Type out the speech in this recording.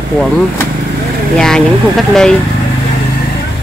Quận và những khu cách ly.